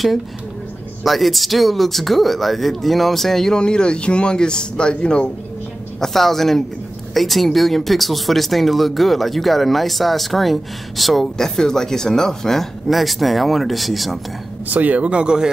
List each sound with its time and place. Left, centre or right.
1.0 s speech: centre
5.9 s speech: centre
14.7 s speech: right; by 15.5 s centre